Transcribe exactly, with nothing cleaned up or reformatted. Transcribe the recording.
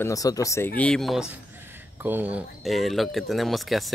Nosotros seguimos con eh, lo que tenemos que hacer.